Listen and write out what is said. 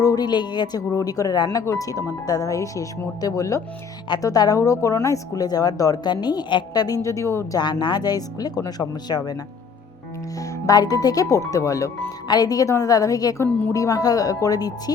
হুড়োহুড়ি লেগে গেছে, হুড়োহুড়ি করে রান্না করছি। তোমাদের দাদাভাই শেষ মুহূর্তে বলল, এত তাড়াহুড়ো করো না, স্কুলে যাওয়ার দরকার নেই, একটা দিন যদি ও না যায় স্কুলে কোনো সমস্যা হবে না, বাড়িতে থেকে পড়তে বলো। আর এদিকে তোমাদের দাদাভাইকে এখন মুড়ি মাখা করে দিচ্ছি।